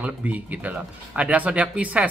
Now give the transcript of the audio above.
lebih gitu loh. Ada zodiak Pisces.